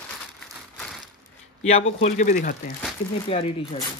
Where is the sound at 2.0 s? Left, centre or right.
Left.